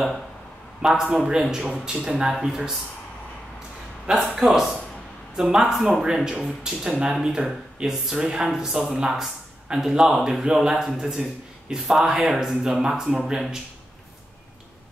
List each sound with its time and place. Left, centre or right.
0.8 s speech: centre
4.1 s speech: centre
5.3 s speech: centre
5.7 s speech: centre
6.0 s speech: centre